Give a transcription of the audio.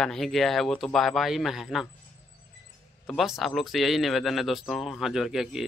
नहीं गया है, वो तो बाबा ही में है ना। तो बस आप लोग से यही निवेदन है दोस्तों, हाथ जोड़ के कि।